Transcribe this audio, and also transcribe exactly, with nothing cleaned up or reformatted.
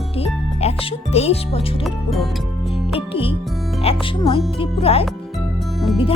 এটি একশো তেইশ বছরের পুরনো। এটি একসময় ত্রিপুরায় বিধান।